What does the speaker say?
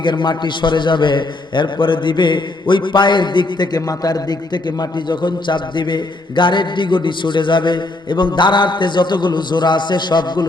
মাটি সরে যাবে। এরপরে দিবে ওই পায়ের দিক থেকে মাথার দিক থেকে মাটি যখন চাপ দিবে, গাড়ের ডিগডি ছুটে যাবে এবং দাঁড়াতে যতগুলো জোড়া আছে সবগুলো।